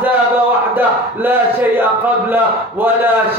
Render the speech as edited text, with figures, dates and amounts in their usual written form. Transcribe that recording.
وحده لا شيء قبله ولا.